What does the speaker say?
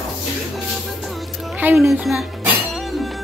ଖାଇବିନି ଉଷୁମା।